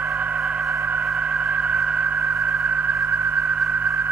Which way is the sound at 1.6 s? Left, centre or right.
Centre.